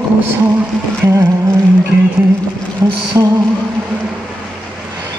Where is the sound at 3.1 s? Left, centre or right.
Right.